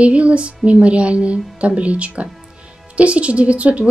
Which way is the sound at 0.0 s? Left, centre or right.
Right.